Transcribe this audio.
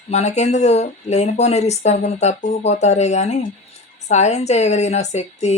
మనకెందుకు లేనిపోని రిస్క్ అనుకుని తప్పుకుపోతారే కానీ సాయం చేయగలిగిన శక్తి.